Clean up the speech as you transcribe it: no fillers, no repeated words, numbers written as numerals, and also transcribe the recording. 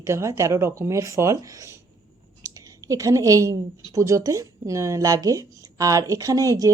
হয় 13 রকমের ফল এখানে এই পুজোতে লাগে। আর এখানে এই যে।